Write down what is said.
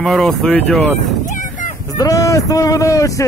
Мороз уйдет. Здравствуй, внучек!